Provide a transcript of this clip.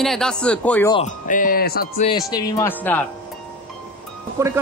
ね、出す鯉を、撮影してみました。これか